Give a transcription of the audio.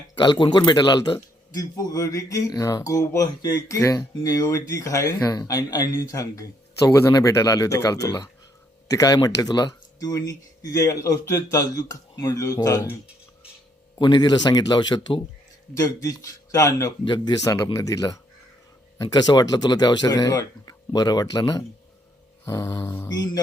काल कोण कोण भेटायला आलं होतं? दीपक गडके, गोपा शेळके, नेवती खाये आणि अनिल सांगे. चौघ जण भेटायला आले होते काल तुला. ते काय म्हटले तुला? तू म्हणे तिथे औषध चालू का? म्हणलो चालू. कोणी दिलं सांगितलं औषध तू? जगदीश सानप. जगदीश सानपने दिलं. आणि कसं वाटलं तुला त्या औषधाने? बरं वाटलं. बरं वाटलं ना? हां. मी.